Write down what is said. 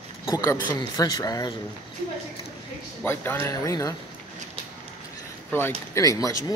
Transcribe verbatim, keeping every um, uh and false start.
Cook up some French fries or wipe down that arena for like, it ain't much more.